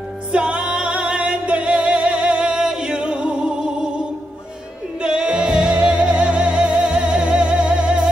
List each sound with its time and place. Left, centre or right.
0.3 s music: right
5.0 s music: centre